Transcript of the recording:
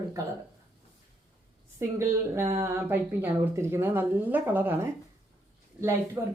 Colour single piping ആണ് കൊടുത്തിരിക്കുന്നത്. നല്ല കളറാണ്. ലൈറ്റ്.